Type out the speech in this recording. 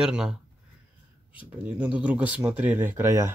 Чтобы они на друг друга смотрели края.